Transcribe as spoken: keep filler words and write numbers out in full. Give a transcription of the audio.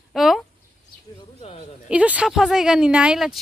औ, बेथ' साफा जायगानि ना एलाथि।